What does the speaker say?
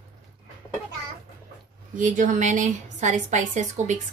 ये जो मैंने सारे स्पाइसेस को मिक्स